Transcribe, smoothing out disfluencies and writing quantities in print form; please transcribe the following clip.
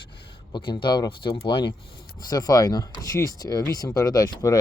По кентаврах в цьому плані все файно. 6, 8 передач вперед.